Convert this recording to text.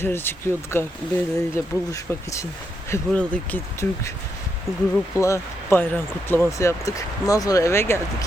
Dışarı çıkıyorduk birileriyle buluşmak için. Buradaki Türk grupla bayram kutlaması yaptık. Ondan sonra eve geldik.